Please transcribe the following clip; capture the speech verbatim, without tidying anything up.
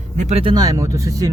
Не перетинаємо ту суцільну.